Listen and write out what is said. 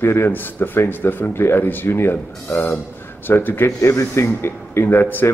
Experience defense differently at his union. So to get everything in that 7.